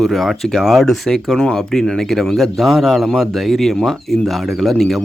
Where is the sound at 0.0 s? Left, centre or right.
Centre.